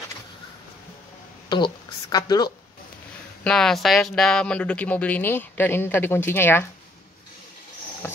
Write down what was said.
Tunggu, cut dulu. Nah, saya sudah menduduki mobil ini dan ini tadi kuncinya ya.